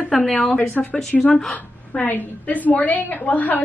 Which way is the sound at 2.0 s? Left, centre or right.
Left.